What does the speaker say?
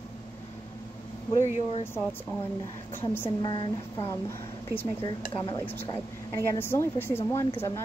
What are your thoughts on Clemson Murn from Peacemaker? Comment, like, subscribe. And again, this is only for season 1 because I'm not